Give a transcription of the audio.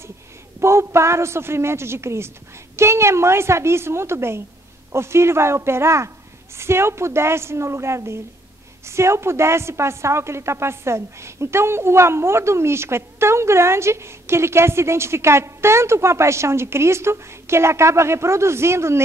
Poupar o sofrimento de Cristo. Quem é mãe sabe isso muito bem. O filho vai operar? Se eu pudesse no lugar dele. Se eu pudesse passar o que ele está passando. Então, o amor do místico é tão grande que ele quer se identificar tanto com a paixão de Cristo que ele acaba reproduzindo.